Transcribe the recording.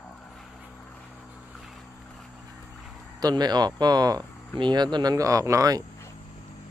ต้นไม่ออกก็มีครับต้นนั้นก็ออกน้อย